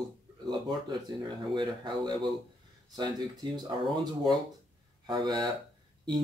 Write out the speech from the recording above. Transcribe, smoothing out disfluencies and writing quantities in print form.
Laboratories in very high level scientific teams around the world have a.